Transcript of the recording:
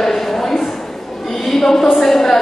Regiões. E vamos torcer para o